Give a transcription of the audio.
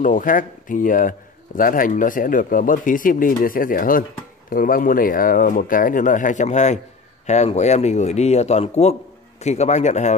Đồ khác thì giá thành nó sẽ được bớt phí ship đi thì sẽ rẻ hơn. Thường bác mua này một cái thì nó là 220. Hàng của em thì gửi đi toàn quốc. Khi các bác nhận hàng.